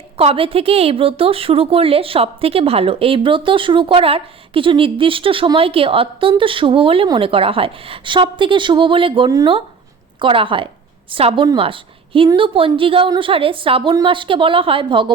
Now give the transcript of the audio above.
কবে থেকে এই ব্রত শুরু করলে সব থেকে ভালো? এই ব্রত শুরু করার কিছু নির্দিষ্ট সময়কে অত্যন্ত শুভ বলে মনে করা হয়। সব থেকে শুভ বলে গণ্য করা হয় শ্রাবণ মাস। হিন্দু পঞ্জিকা অনুসারে শ্রাবণ মাসকে বলা হয় ভগবান।